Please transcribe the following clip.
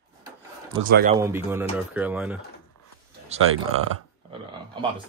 Looks like I won't be going to North Carolina. It's like, nah. Hold on. I'm about to.